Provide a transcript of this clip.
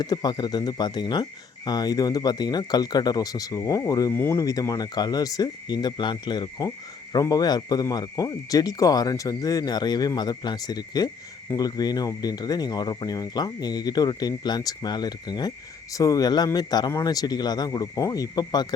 அடுத்து பார்க்குறது வந்து பார்த்திங்கன்னா இது வந்து பார்த்திங்கன்னா கல்கட்டா ரோஸ்னு சொல்லுவோம். ஒரு 3 விதமான கலர்ஸு இந்த பிளான்ட்டில் இருக்கும். ரொம்பவே அற்புதமாக இருக்கும். ஜெடிகோ ஆரஞ்சு வந்து நிறையவே மதர் பிளான்ட்ஸ் இருக்குது. உங்களுக்கு வேணும் அப்படின்றத நீங்கள் ஆர்டர் பண்ணி வாங்கிக்கலாம். எங்ககிட்ட ஒரு 10 பிளான்ட்ஸ்க்கு மேலே இருக்குங்க. ஸோ எல்லாமே தரமான செடிகளாக தான் கொடுப்போம். இப்போ பார்க்குற.